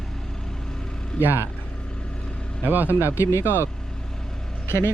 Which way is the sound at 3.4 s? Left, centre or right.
Left.